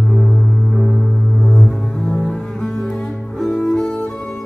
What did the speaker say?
(no speech)